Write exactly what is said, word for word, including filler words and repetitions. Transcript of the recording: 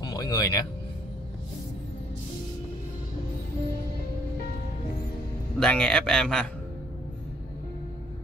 Mỗi người nữa. Đang nghe ép em ha.